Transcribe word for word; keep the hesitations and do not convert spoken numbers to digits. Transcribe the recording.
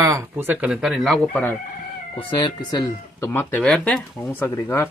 Puse a calentar el agua para cocer, que es el tomate verde. Vamos a agregar.